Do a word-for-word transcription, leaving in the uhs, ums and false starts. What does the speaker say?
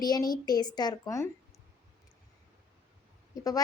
பிரியாணி டேஸ்ட்டாக இருக்கும். இப்போ.